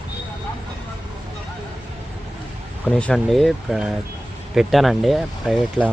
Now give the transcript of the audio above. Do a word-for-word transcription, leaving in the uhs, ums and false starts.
ఒక నిమిషం అండి, పెట్టానండి ప్రైవేట్లో.